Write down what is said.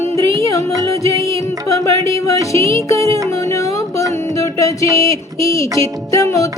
ఇంద్రియములు జయింపబడి వశీకరమును పొందుటచే ఈ చిత్తము.